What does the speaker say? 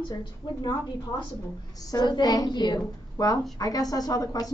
Concerts would not be possible. So thank you. Well, I guess that's all the questions.